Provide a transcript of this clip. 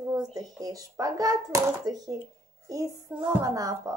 В воздухе, шпагат в воздухе и снова на пол.